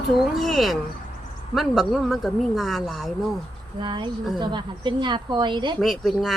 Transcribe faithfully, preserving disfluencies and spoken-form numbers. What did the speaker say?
สูงแห้งมันบักยมมันก็มีงาหลายเนาะ หลายอยู่แต่ว่าหันเป็นงาพลอยเด้ แม่เป็นงา